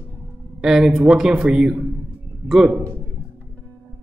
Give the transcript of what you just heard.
And it's working for you. Good.